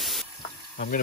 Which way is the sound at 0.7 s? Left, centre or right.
Left.